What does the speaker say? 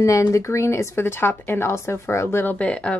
And then the green is for the top and also for a little bit of